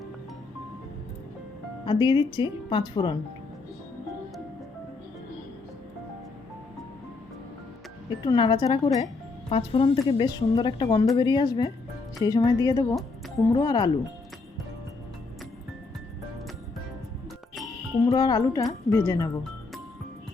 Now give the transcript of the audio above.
আর দিয়ে দিচ্ছি পাঁচফোড়ন। একটু নাড়াচাড়া করে পাঁচফোড়ন থেকে বেশ সুন্দর একটা গন্ধ বেরিয়ে আসবে, সেই সময় দিয়ে দেবো কুমড়ো আর আলু। কুমড়ো আর আলুটা ভেজে নেব।